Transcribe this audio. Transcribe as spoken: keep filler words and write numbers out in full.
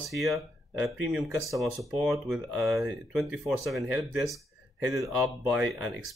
Here, uh, premium customer support with a twenty-four seven help desk headed up by an